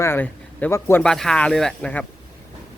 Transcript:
ากเลยแต่ว่ากวนบาทาเลยแหละนะครับ